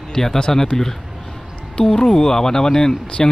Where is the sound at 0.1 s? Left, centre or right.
Centre.